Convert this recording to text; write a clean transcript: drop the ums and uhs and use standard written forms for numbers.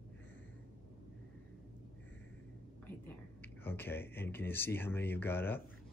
Right there. Okay, and can you see how many you've got up?